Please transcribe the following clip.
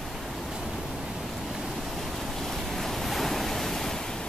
(no speech)